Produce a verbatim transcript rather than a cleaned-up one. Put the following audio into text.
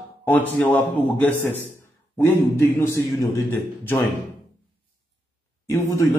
Until our people will get sense. Where you dey, you know say union dey there, join. Even though you